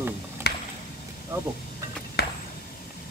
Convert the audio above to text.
Elbow.